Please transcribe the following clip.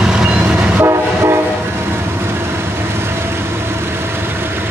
(no speech)